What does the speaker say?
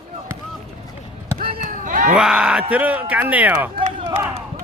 와, 들어갔네요.